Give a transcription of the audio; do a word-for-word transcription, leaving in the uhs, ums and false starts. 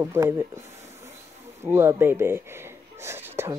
Baby, Love Baby. Such a tongue.